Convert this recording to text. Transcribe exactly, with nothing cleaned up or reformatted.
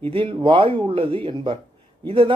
இதில் வாயு உள்ளது என்பர். இதை தான்.